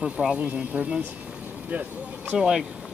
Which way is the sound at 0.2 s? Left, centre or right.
Centre.